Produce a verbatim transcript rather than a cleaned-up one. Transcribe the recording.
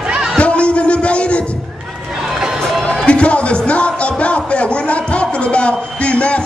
Don't even debate it. Because it's not about that. We're not talking about the